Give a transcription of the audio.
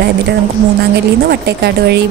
ഉണ്ടായിരുന്നില്ല. നമുക്ക് മൂന്നാംകല്ലിൽ നിന്ന് വട്ടേക്കാട് വഴി